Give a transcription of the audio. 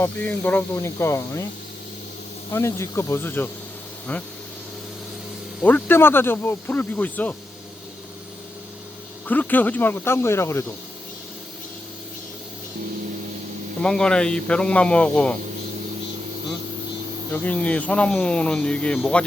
삥 돌아보니까 아닌지 거 벗어져. 어? 올 때마다 저 뭐 풀을 비고 있어. 그렇게 하지 말고 딴 거 해라 그래도. 조만간에 이 배롱나무하고, 응? 여기 있는 이 소나무는 이게 모가지.